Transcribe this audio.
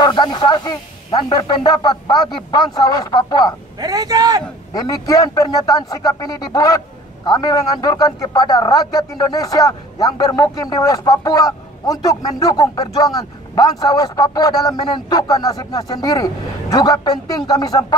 Organisasi dan berpendapat bagi bangsa West Papua. Demikian pernyataan sikap ini dibuat. Kami menganjurkan kepada rakyat Indonesia yang bermukim di West Papua untuk mendukung perjuangan bangsa West Papua dalam menentukan nasibnya sendiri. Juga penting kami sampaikan.